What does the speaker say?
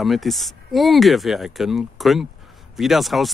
Damit ihr es ungefähr erkennen könnt, wie das Haus.